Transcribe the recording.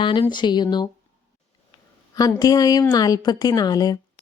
ചെയ്യുന്നു. അധ്യായം 44.